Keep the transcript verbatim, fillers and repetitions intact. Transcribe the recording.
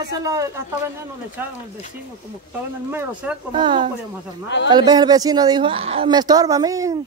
Hasta veneno le echaron el vecino, como estaba en el mero cerco, nosotros no Ah, podíamos hacer nada. Tal vez el vecino dijo, ah, me estorba a mí.